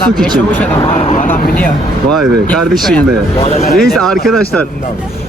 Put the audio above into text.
için. Yaşamış adam abi, bu adam biliyor. Vay be kardeşim be. Neyse arkadaşlar.